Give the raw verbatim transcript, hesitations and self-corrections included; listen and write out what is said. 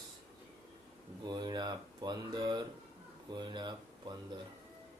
ગુણ્યા પંદર ગુણ્યા પંદર.